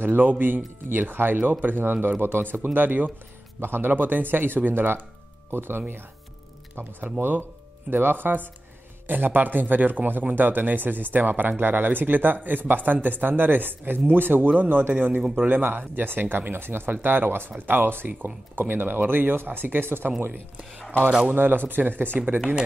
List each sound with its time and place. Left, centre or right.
0.0 s speech: right
1.8 s speech: right
3.6 s speech: right
6.7 s speech: right
14.5 s speech: right
15.3 s speech: right
15.8 s speech: right
16.9 s speech: right
21.4 s speech: right